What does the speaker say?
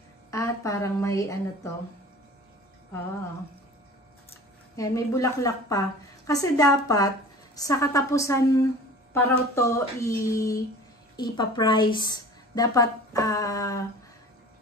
At parang may ano to. Ah. Yan, may bulaklak pa. Kasi dapat sa katapusan pa raw to ipa-price. Dapat.